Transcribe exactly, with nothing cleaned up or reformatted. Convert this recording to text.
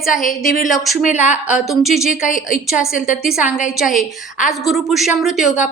आहे. देवी लक्ष्मीला तुमची जी काही इच्छा असेल तर ती सांगायची आहे. आज गुरुपुष्यामृत योगा.